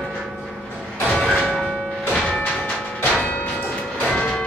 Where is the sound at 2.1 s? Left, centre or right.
Centre.